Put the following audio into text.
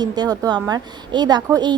কিনতে হতো আমার। এই দেখো, এই।